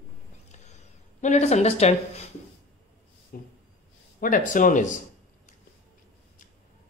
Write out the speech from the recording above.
Now let us understand what epsilon is.